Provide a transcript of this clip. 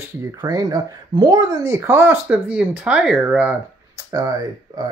To Ukraine, more than the cost of the entire